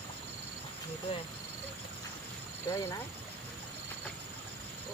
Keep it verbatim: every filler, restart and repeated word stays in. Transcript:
Gitu ya. Coba ya naik.